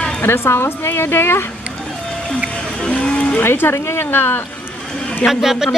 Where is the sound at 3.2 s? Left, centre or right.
Left.